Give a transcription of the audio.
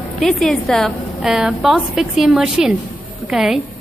This is the box fixing machine. Okay.